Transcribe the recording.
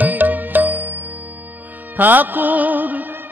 ঠাকুর।